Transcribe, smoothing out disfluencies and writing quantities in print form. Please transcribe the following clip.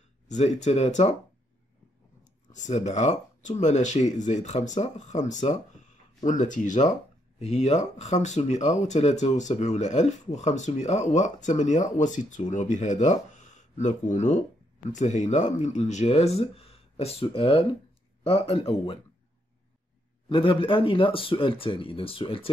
زائد 3 7، ثم لا شيء زائد 5 5، والنتيجة هي 573,568. وبهذا نكون انتهينا من إنجاز السؤال الأول. نذهب الآن إلى السؤال الثاني. إذا السؤال الثاني.